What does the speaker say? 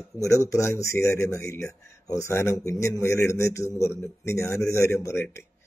ഒരഭിപ്രായം സ്വീകാര്യമായില്ല. അവസാനം കുഞ്ഞൻ മുയൽ എഴുന്നേറ്റ് നിന്ന് പറഞ്ഞു, ഇനി ഞാനൊരു കാര്യം പറയട്ടെ.